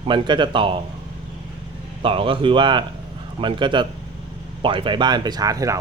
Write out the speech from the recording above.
มันก็จะต่อก็คือว่ามันก็จะ ปล่อยไฟบ้านไปชาร์จให้เรา